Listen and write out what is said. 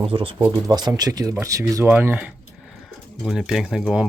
Z rozpłodu dwa samczyki, zobaczcie wizualnie. Ogólnie piękne gołąbki.